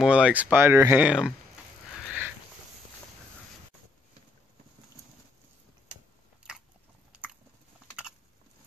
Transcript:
More like spider ham.